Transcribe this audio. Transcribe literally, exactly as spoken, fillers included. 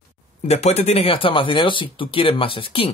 Después te tienes que gastar más dinero si tú quieres más skin.